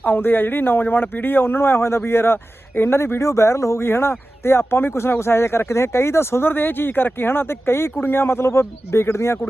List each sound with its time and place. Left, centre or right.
0.0 s speech: left
3.8 s speech: left